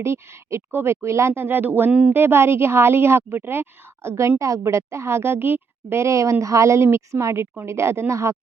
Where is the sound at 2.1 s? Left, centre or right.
Right.